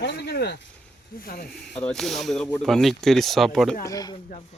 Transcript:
அதை வச்சு நாம இதில் போட்டு பன்னிக்கறி சாப்பாடு.